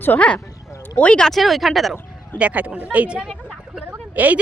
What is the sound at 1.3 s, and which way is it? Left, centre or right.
Speech, centre.